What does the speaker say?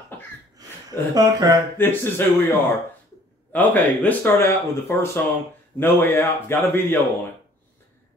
Okay. This is who we are. Okay, let's start out with the first song, No Way Out. It's got a video on it.